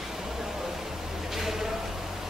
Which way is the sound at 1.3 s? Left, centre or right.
Centre.